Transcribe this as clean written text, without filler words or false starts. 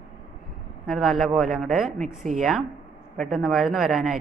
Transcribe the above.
എന്നിട്ട് നല്ലപോലെ അങ്ങോട്ട് മിക്സ് ചെയ്യാം. പെട്ടെന്ന് വഴന്ന് വരാനായിട്ട്.